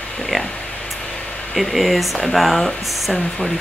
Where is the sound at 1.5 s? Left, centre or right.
Centre.